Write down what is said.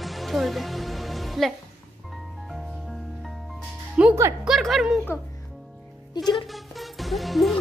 छोड़ दे, ले मुंह कर कर कर मुंह कर नीचे कर।